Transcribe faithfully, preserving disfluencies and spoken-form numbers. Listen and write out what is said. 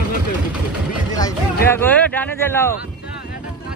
ডানে দিলাও।